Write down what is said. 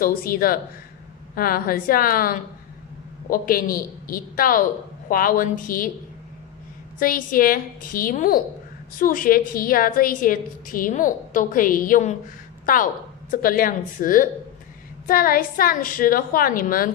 熟悉的啊，很像我给你一道华文题，这一些题目，数学题呀，这一些题目都可以用到这个量词。再来膳食的话，你们。